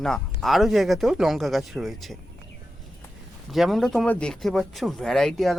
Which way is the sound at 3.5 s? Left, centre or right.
Centre.